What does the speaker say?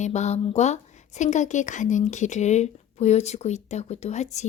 마음과 생각이 가는 길을 보여주고 있다고도 하지요.